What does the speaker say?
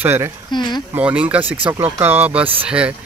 Fair है। Morning का 6 o'clock का बस है।